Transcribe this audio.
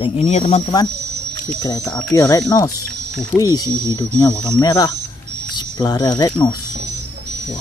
Yang ini ya teman-teman, si kereta api Red Nose. Wuhui, si hidungnya warna merah. Si Plare Red Nose.